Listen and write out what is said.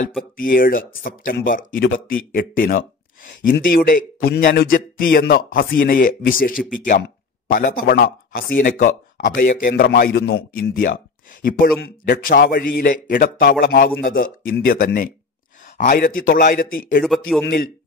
47 September 28-ന്. ഇന്ത്യയുടെ കുഞ്ഞനുജത്തി എന്ന് ഹസീനയെ വിശേഷിപ്പിക്കാം. പലതവണ ഹസീനയ്ക്ക് അഭയകേന്ദ്രമായിരുന്നു ഇന്ത്യ. ഇപ്പോഴും രക്ഷാവഴിയിലെ ഇടത്താവളമാകുന്നത് ഇന്ത്യ തന്നെ. 1971-ൽ.